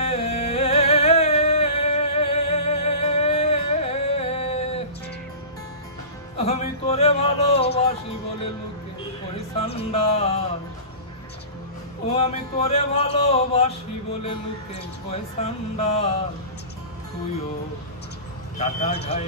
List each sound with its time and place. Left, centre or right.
0.0 s music: centre
6.3 s speech: centre
9.6 s speech: centre
12.1 s speech: centre
18.6 s speech: centre